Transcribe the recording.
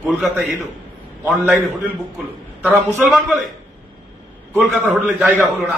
কলকাতায় এলো, অনলাইনে হোটেল বুক করলো, তারা মুসলমান বলে কলকাতার হোটেলে জায়গা হলো না।